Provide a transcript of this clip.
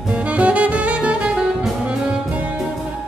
(no speech)